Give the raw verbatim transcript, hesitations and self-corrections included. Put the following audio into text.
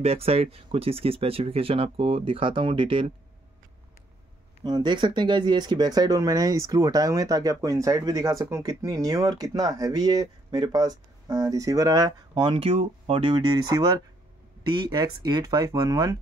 Back side कुछ इसकी specification आपको दिखाता हूँ डिटेल। देख सकते हैं गाइज, ये इसकी बैक साइड और मैंने स्क्रू हटाए हुए हैं ताकि आपको इनसाइड भी दिखा सकूं कितनी न्यू और कितना हैवी है। मेरे पास रिसीवर आया Onkyo audio video receiver T X eight five one one.